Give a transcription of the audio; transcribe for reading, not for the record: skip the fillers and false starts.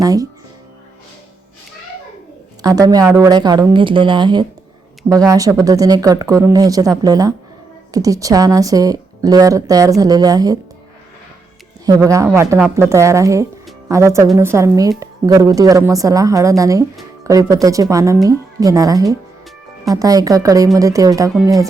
नाही. आता मी आळूवड्या काढून घेतलेल्या आहेत. बघा, अशा पद्धतीने कट करून घ्यायचेत आपल्याला. किती छान असे लेअर तयार झालेले आहेत. हे बघा, वाटण आपलं तयार आहे. आता चवीनुसार मीठ, घरगुती गरम मसाला, हळद आणि कढीपत्त्याचे पानं मी घेणार आहे. आता एका कढईमध्ये तेल टाकून घ्यायचं.